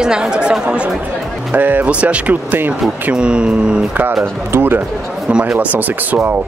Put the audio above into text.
Né? Tem que ser um conjunto. Você acha que o tempo que um cara dura numa relação sexual